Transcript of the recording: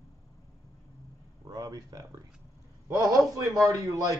Robby Fabbri. Well, hopefully, Marty, you like